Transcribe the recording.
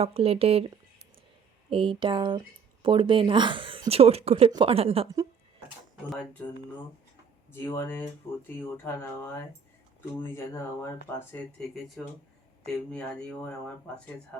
চকলেটের এইটা পড়বে না, জোর করে পড়ালাম। তোমার জন্য জীবনের প্রতি ওঠা নামায় তুমি যেন আমার পাশে থেকেছো, তেমনি আজীবন আমার পাশে থাকো।